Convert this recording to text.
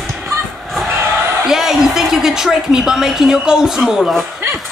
Yeah, you think you could trick me by making your goal smaller?